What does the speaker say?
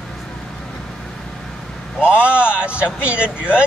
哇，神秘的女人。